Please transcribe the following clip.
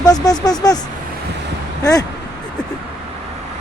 Bas bas bas bas. Heh.